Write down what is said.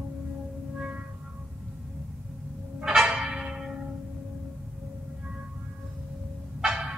(no speech)